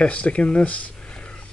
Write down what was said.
Fantastic in this.